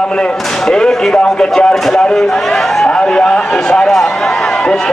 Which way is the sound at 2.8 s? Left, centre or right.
Centre.